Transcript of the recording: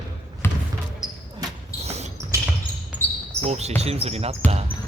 몹시 심술이 났다.